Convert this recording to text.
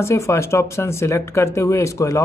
से first option select करते हुए इसको अलाउ।